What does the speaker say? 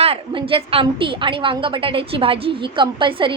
म्हणजेच आमटी आणि वांग बटाट्याची भाजी ही कंपल्सरी.